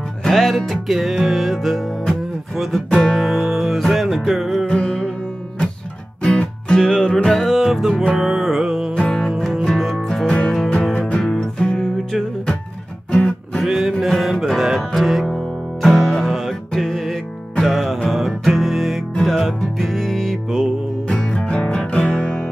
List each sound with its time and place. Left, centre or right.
0.2 s music: centre
4.6 s music: centre
6.7 s music: centre
7.3 s music: centre
8.9 s music: centre
13.7 s music: centre